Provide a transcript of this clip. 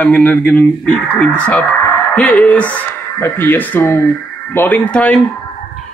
I'm gonna need to clean this up. Here is my PS2 loading time.